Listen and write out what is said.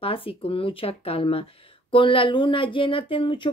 paz y con mucha calma. Con la luna llena, ten mucho